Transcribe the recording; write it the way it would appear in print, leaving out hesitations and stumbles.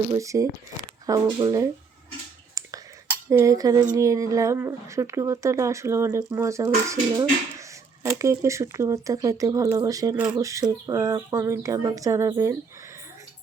বসে খাবো বলে। এখানে নিয়ে নিলাম। শুটকি ভর্তাটা আসলে অনেক মজা হয়েছিল। আর কে কে শুটকি ভর্তা খাইতে ভালোবাসেন অবশ্যই কমেন্টে আমাকে জানাবেন।